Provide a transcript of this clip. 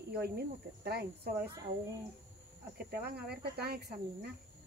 Y hoy mismo te traen, solo es a que te van a ver, te van a examinar.